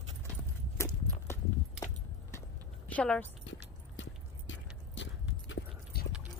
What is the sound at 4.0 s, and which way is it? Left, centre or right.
Horse, left.